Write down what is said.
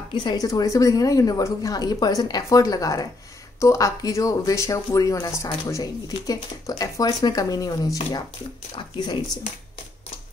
आपकी साइड से थोड़े से भी देखेंगे ना यूनिवर्स को कि हाँ ये पर्सन एफर्ट लगा रहा है, तो आपकी जो विश है वो पूरी होना स्टार्ट हो जाएगी, ठीक है। तो एफर्ट्स में कमी नहीं होनी चाहिए आपकी साइड से।